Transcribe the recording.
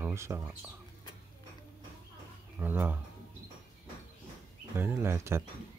Rusak. Nah, ini lecet.